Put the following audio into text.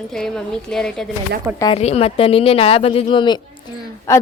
ಅಂತ ಹೇಳಿ mummy clarity ಅದನ್ನೆಲ್ಲ ಕೊಟ್ಟಾರ್ರಿ. ಮತ್ತು ನಿನ್ನೆ ನಳ ಬಂದಿದ್ದು ಮಮ್ಮಿ.